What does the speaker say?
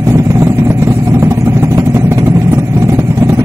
(no speech)